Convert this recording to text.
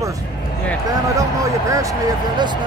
Yeah. Ben, I don't know you personally if you're listening.